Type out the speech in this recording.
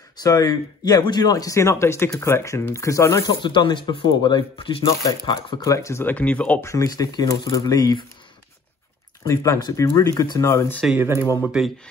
So yeah, would you like to see an update sticker collection? Because I know Topps have done this before, where they've produced an update pack for collectors that they can either optionally stick in or sort of leave blanks. It'd be really good to know and see if anyone would be